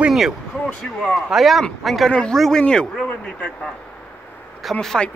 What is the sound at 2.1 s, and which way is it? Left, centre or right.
Speech, centre.